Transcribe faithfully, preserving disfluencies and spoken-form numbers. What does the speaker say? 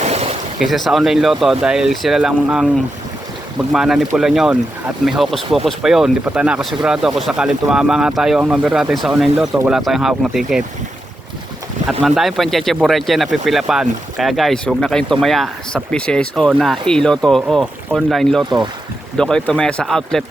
Kaysa sa online lotto dahil sila lang ang magmananipula nyon at may hocus pocus pa yon. Di pa tayo nakasigurado kung sakaling tumama nga tayo ang number natin sa online lotto, wala tayong hawak na ticket. At mandayong pancheche bureche na pipilapan. Kaya guys, huwag na kayong tumaya sa P C S O na e-lotto o online lotto. Doon kayo tumaya sa outlet.